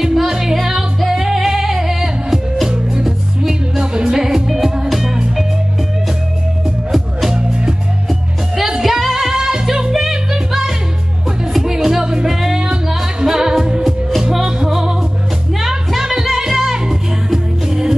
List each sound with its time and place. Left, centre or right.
0.1 s music: centre
6.9 s music: centre
7.3 s music: right
8.1 s music: centre